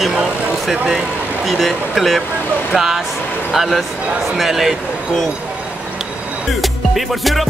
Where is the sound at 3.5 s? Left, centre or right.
Centre.